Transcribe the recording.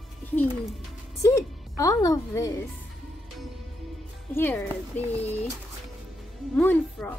He did all of this. Here, the moon frog.